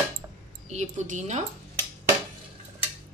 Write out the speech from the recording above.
ये पुदीना।